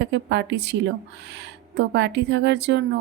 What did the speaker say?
Party ছিল। তো party থাকার জন্য।